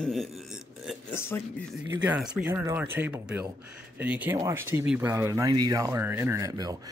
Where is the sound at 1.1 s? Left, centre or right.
Centre.